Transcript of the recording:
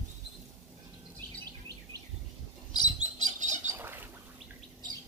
(no speech)